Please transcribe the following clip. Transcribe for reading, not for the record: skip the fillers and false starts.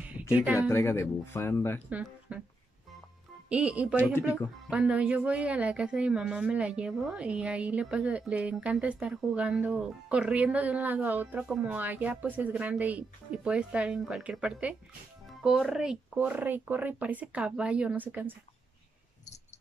Quiere que la traiga de bufanda. Y por ejemplo, Lo típico. Cuando yo voy a la casa de mi mamá me la llevo y ahí le pasa, le encanta estar jugando, corriendo de un lado a otro, como allá pues es grande y puede estar en cualquier parte. Corre y corre y corre y parece caballo, no se cansa.